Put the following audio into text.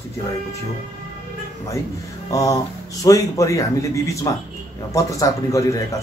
स्थिति रहेको थियो है। सोही परी हामीले बिचमा पत्रचार पनि गरिरहेका।